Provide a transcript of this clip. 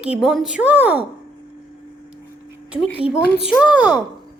কি বলছো? তুমি কি বলছো?